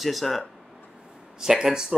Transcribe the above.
Siya sa second stroke.